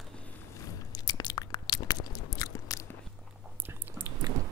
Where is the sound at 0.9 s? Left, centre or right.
Left.